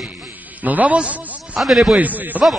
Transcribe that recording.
¿Nos vamos? Ándele pues, nos vamos.